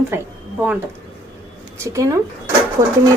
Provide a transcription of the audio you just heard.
Fry బాగుంటుంది. Chicken కొత్తిమీర.